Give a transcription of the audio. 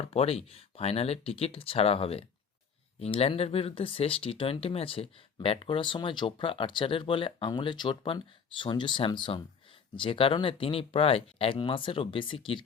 পরেই ফাইনালের টিকিট ছাড়া হবে। ইংল্যান্ডের বিরুদ্ধে শেষ টি-20 ম্যাচে ব্যাট করার সময় জোফরা আর্চারের বলে আঙুলে চোট পান সঞ্জু স্যামসন, যে কারণে তিনি প্রায় এক মাসেরও বেশি।